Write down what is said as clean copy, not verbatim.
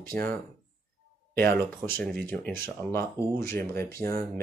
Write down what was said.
Bien et à la prochaine vidéo, إن شاء الله, où j'aimerais bien.